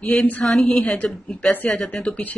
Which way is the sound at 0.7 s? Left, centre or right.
Left.